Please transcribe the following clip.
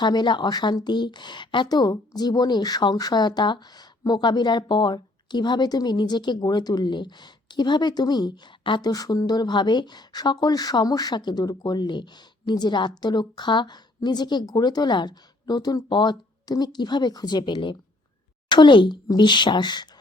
ঝামেলা, অশান্তি, এত জীবনে সংশয়তা মোকাবিলার পর কিভাবে তুমি নিজেকে গড়ে তুললে, কিভাবে তুমি এত সুন্দরভাবে সকল সমস্যাকে দূর করলে, নিজের আত্মরক্ষা, নিজেকে গড়ে তোলার নতুন পথ তুমি কিভাবে খুঁজে পেলে? আসলেই বিশ্বাস।